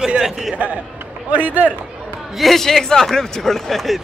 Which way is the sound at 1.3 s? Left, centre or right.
Right.